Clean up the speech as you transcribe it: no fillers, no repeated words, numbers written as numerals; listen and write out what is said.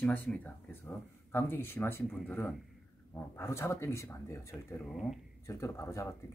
심하십니다. 그래서 강직이 심하신 분들은 바로 잡아 당기시면 안 돼요. 절대로. 절대로 바로 잡아 당기시면.